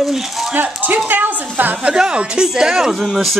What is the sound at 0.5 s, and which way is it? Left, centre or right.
A woman's voice, right.